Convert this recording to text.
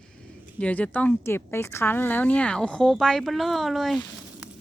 เดี๋ยวจะต้องเก็บไปคั้นแล้วเนี่ย โอ้โหใบเบ้อเร่อเลย